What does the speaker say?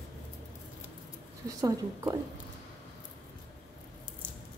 Susah juga ni.